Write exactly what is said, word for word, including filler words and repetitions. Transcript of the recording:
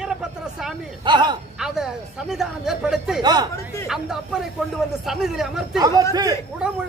வீரபத்திர சாமி அத சன்னிதானம் ஏற்படுத்தி அந்த அப்பனை கொண்டு வந்து சன்னிதியில் அமர்த்தி உடம்பு.